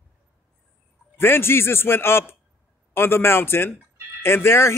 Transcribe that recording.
Then Jesus went up on the mountain, and there